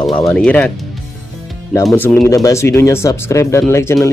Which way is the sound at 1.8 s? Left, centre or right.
Centre.